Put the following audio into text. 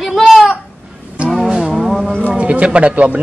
Diam lu. Kecil pada tua bener.